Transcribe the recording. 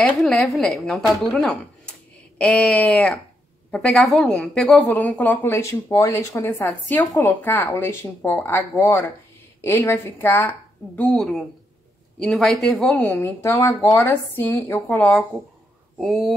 Leve, leve, leve. Não tá duro, não. Pra pegar volume. Pegou o volume, coloco o leite em pó e leite condensado. Se eu colocar o leite em pó agora, ele vai ficar duro e não vai ter volume. Então, agora sim, eu coloco o